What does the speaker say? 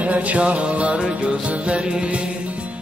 Çağlar gözlerin.